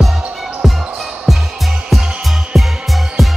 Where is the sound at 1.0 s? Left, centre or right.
Centre.